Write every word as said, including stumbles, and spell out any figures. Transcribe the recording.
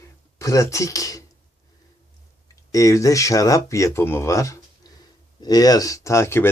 Pratik evde şarap yapımı var. Eğer takip